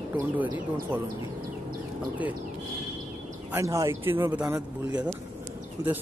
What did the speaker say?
Don't worry, don't follow me, okay. And हाँ, एक चीज़ मैं बताना भूल गया था, दिस।